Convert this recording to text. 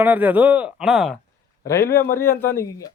ಅಣ್ಣರ್ದೇ ಅದು. ಅಣ್ಣ, ರೈಲ್ವೆ ಮರಿ ಅಂತ.